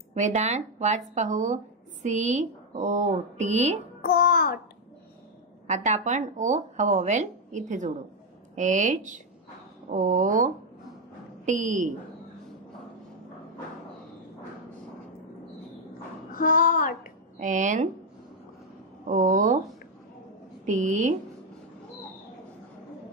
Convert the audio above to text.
Vedanta, watch पाहू. COT. Cot. आता आपण ओ हा वॉवेल इथे जोडू. HOT. Hot. NOT.